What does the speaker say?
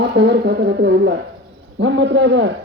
ಆ ಪವರ್ ಸರ್ಕಾರ ಹತ್ರ ಇಲ್ಲ, ನಮ್ಮ ಹತ್ರ ಅದ.